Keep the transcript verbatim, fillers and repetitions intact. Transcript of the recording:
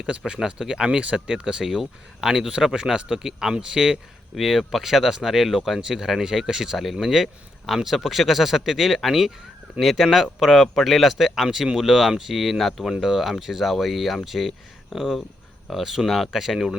एकच प्रश्न असतो की आम्ही सत्तेत कसे येऊ आणि दुसरा प्रश्न असतो की आमचे वे पक्षात असणारे लोकांची घराणेशाही कशी चालेल, म्हणजे आमचा पक्ष कसा सत्तेत येईल. आणि नेत्यांना प्र पडलेलं असतं आमची मुलं, आमची नातवंडं, आमचे जावई, आमचे सुना कशा निवडून.